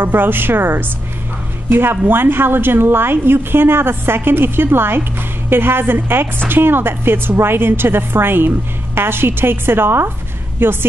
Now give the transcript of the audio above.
Brochures. You have one halogen light. You can add a second if you'd like. It has an X channel that fits right into the frame. As she takes it off, you'll see.